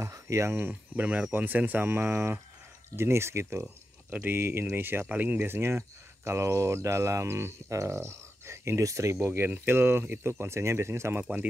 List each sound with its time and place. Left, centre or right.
0.0 s speech: right